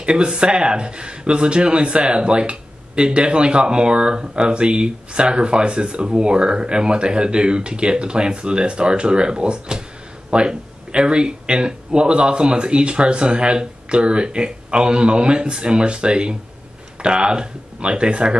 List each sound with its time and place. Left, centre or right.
0.0 s speech: right